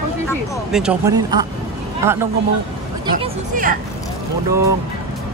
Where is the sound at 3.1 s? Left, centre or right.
Right.